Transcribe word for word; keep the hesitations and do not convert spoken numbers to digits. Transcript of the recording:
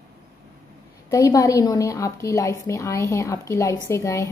कई बार इन्होंने आपकी लाइफ में आए हैं, आपकी लाइफ से गए हैं।